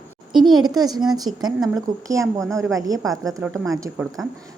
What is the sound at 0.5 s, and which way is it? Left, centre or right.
A woman's voice, centre.